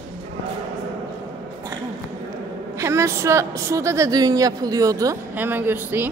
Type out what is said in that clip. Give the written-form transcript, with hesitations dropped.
Hemen şurada da düğün yapılıyordu. Hemen göstereyim.